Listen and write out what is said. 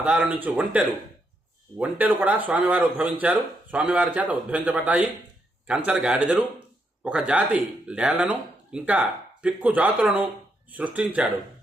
పాదాల నుంచి ఒంటెలు కూడా స్వామివారు ఉద్భవించారు. స్వామివారి చేత ఉద్భవించబడ్డాయి. కంచర గాడిదలు, ఒక జాతి లేళ్లను, ఇంకా పిక్కు జాతులను సృష్టించాడు.